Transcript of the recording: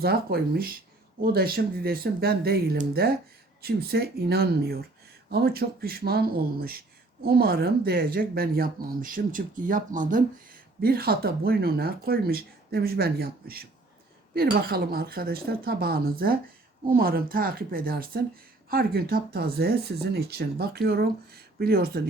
Koymuş. O da şimdi desin ben değilim de kimse inanmıyor. Ama çok pişman olmuş. Umarım diyecek ben yapmamışım. Çünkü yapmadım. Bir hata boynuna koymuş. Demiş ben yapmışım. Bir bakalım arkadaşlar tabağınıza. Umarım takip edersin. Her gün taptaze sizin için bakıyorum. Biliyorsun.